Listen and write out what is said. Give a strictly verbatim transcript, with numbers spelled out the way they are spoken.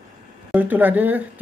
So, itulah dia.